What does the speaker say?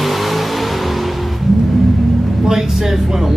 Well, he says when a